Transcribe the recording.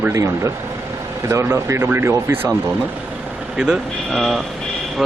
Building ഉണ്ട്. ഇതവരുടെ PWD ഓഫീസാണെന്ന് തോന്നുന്നു. ഇത്.